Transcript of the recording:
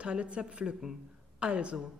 Teile zerpflücken. Also.